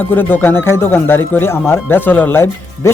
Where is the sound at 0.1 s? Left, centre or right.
Left.